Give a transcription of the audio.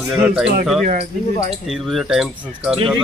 बजे का टाइम था, 3 बजे टाइम संस्कार का।